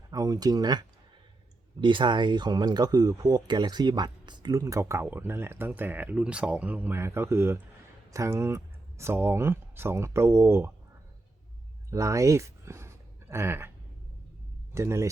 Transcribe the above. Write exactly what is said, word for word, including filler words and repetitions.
เอาจริงๆนะ ดีไซน์ของมันก็คือพวก Galaxy Buds รุ่นเก่าๆ นั่นแหละตั้งแต่รุ่น สอง ลงมาก็คือ ทั้ง สอง สอง Pro Live อ่า Generation.